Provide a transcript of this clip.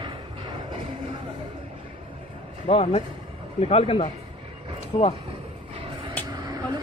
బా నీ కాలు కింద సువా.